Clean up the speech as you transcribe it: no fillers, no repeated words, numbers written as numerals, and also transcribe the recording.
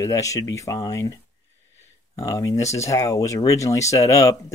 That should be fine. I mean, this is how it was originally set up.